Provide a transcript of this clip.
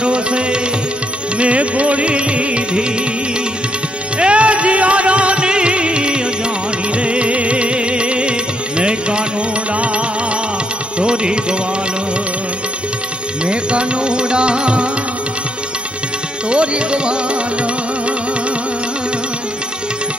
ભરોસે મેં ગોળી લીધી એ જીયારાની અજાણી રે, મેં કાનુડા તોરી ગવાલ, મેં કાનુડા તોરી ગવાલ.